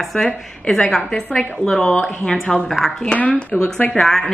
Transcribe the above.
With is I got this like little handheld vacuum. It looks like that, and